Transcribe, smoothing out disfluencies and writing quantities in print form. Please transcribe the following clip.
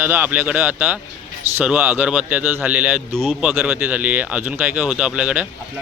दादा, आपल्याकडे आता सर्व अगरबत्त्याचं झालेलं आहे, धूप अगरबत्ती झाली आहे, अजून काय काय होतं आपल्याकडे?